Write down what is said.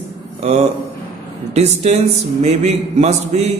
Distance must be